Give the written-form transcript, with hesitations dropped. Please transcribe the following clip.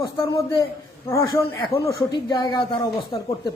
অবস্থার মধ্যে প্রশাসন এখনও সঠিক জায়গায় তারা অবস্থান করতে।